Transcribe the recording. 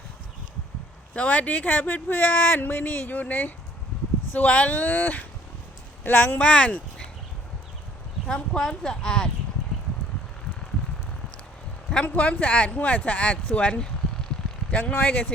สวัสดีค่ะเพื่อนๆ มื้อนี้อยู่ในสวนหลังบ้าน ทำความสะอาด ทำความสะอาดฮั้วสะอาดสวน จักหน่อยก็สิ